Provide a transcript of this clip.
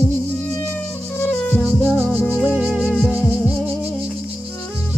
Sound of a wedding bell.